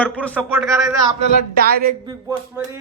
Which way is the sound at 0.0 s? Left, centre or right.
Centre.